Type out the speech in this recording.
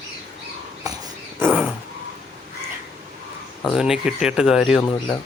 അത് പിന്നെ കിട്ടിയിട്ട് കാര്യമൊന്നുമില്ല.